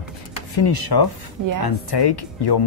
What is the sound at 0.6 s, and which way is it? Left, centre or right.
Speech, left.